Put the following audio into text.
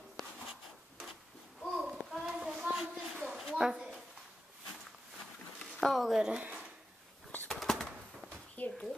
Oh, guys, I found a pistol. Who wants it? Oh, good. Here, dude.